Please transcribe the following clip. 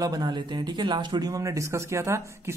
बना लेते हैं, ठीक है। लास्ट वीडियो में हमने डिस्कस किया था कि।